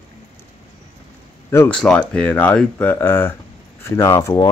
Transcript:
Looks like P&O, but if you know otherwise.